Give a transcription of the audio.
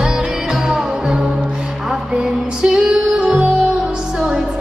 Let it all go. I've been too low, so it's.